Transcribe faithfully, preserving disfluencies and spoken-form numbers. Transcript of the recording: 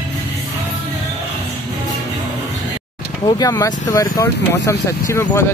हो गया मस्त वर्कआउट। मौसम सच्ची में बहुत।